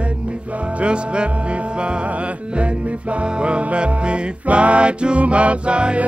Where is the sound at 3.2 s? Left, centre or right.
Right.